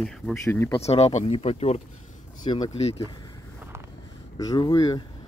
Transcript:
Вообще не поцарапан, не потерт. Все наклейки живые.